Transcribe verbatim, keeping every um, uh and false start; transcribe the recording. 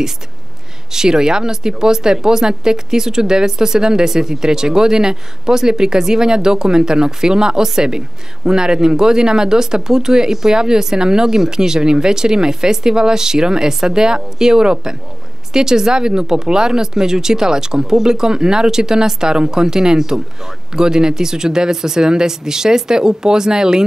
Široj javnosti postaje poznat tek tisuću devetsto sedamdeset treće. Godine poslije prikazivanja dokumentarnog filma o sebi. U narednim godinama dosta putuje i pojavljuje se na mnogim književnim večerima i festivala širom S A D-a i Europe. Stječe zavidnu popularnost među čitalačkom publikom, naročito na starom kontinentu. Godine tisuću devetsto sedamdeset šeste. Upoznaje Linda.